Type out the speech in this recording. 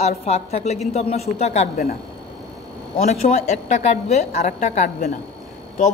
আর ফাঁক থাকলে কিন্তু আপনার সুতা কাটবে না। অনেক সময় একটা কাটবে আর একটা কাটবে না। তো।